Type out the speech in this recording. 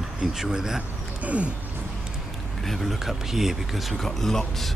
Enjoy that. Gonna have a look up here because we've got lots